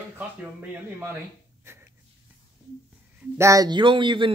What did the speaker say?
Doesn't cost you and me any money. Dad, you don't even.